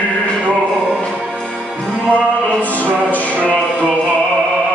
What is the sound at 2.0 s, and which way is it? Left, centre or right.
Music, left.